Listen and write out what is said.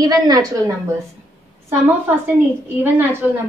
Even natural numbers. Sum of first n even natural numbers.